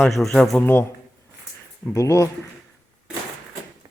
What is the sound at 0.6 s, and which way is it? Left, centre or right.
Speech, left.